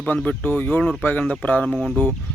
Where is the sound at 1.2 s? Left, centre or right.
Centre.